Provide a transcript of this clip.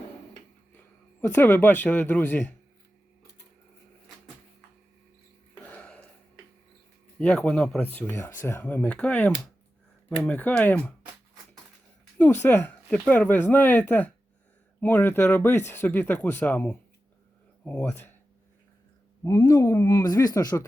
Оце ви бачили, друзі, як воно працює. Все, вимикаємо, вимикаємо. Ну, все, тепер ви знаєте, можете робити собі таку саму. От. Ну, звісно, що.